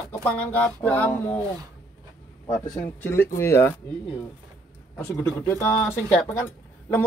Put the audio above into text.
Kepangan kabeh amu. Berarti sing cilik kuwi ya. Iya. Sing gede-gede ta sing gepeng kan.